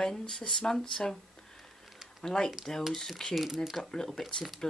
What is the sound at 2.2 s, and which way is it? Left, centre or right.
Speech, centre.